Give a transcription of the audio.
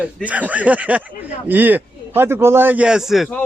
İyi. Hadi kolay gelsin.